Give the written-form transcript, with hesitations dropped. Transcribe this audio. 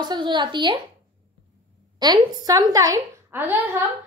हो जाती है। And some time अगर हम